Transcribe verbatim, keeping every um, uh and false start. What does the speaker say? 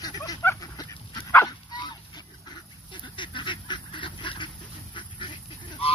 (no speech)